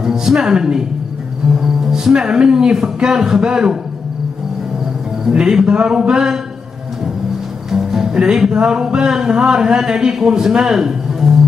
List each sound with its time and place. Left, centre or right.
0.0 s a man's voice: centre
5.3 s a man's voice: centre
7.7 s music: centre